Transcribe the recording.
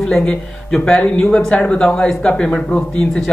लेंगे। जो पहली न्यू वेबसाइट बताऊंगा इसका पेमेंट प्रूफ 3 से 4।